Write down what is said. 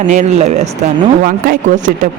నీళ్ళలో వేస్తాను. వంకాయ కోసేటప్పుడు.